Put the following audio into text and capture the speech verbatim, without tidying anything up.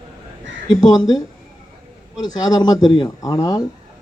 இப்போ வந்து ஒரு சாதாரணமாக தெரியும். ஆனால்.